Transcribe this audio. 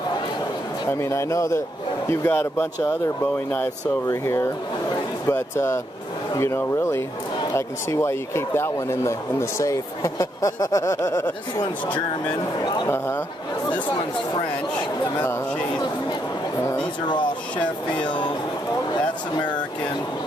I mean, I know that you've got a bunch of other Bowie knives over here, but you know, really, I can see why you keep that one in the safe. This one's German. This one's French, the metal sheath. These are all Sheffield. That's American.